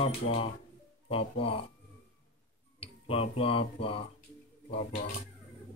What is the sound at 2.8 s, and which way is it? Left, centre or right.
Speech, left.